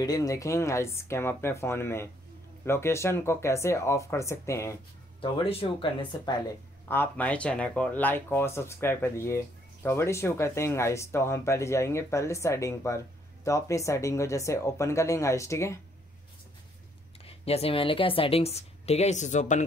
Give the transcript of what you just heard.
Video में देखेंगे guys कि हम अपने फ़ोन में लोकेशन को कैसे ऑफ कर सकते हैं। तो वीडियो शुरू करने से पहले आप हमारे चैनल को लाइक और सब्सक्राइब कर दीजिए। तो वीडियो शुरू करते हैं गाइस। तो हम पहले जाएंगे पहले सेटिंग पर। तो अपनी सेटिंग को जैसे ओपन कर लेंगे गाइस, ठीक है। जैसे मैंने लिखा है सेटिंग्स, ठीक है, इसे ओपन।